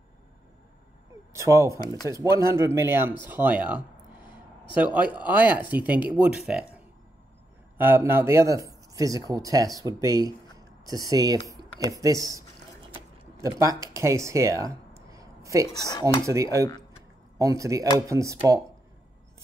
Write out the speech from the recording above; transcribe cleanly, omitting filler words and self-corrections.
1200. So it's 100 milliamps higher. So I actually think it would fit. Now the other physical test would be to see if the back case here fits onto the open spot.